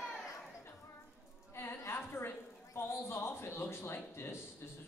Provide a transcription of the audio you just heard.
And after it falls off, it looks like this. This is